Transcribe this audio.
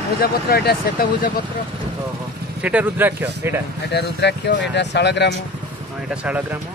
ଭୁଜପତ୍ର, ଏଇଟା ଶ୍ଵେତ ଭୁଜପତ୍ର। ଓହୋ, ସେଟା ରୁଦ୍ରାକ୍ଷ ଏଇଟା। ଏଇଟା ରୁଦ୍ରାକ୍ଷ, ଏଇଟା ଶାଳଗ୍ରାମ। ହଁ, ଏଇଟା ଶାଳଗ୍ରାମ।